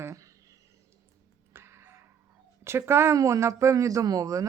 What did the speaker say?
Чекаємо на певні домовленості.